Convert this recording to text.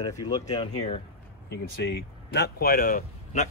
And if you look down here, you can see not quite